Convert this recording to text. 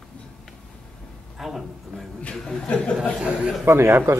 Alan at the moment. Funny, I've got